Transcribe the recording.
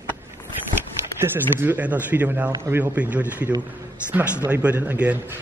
This is the end of this video now. I really hope you enjoyed this video. Smash the like button again.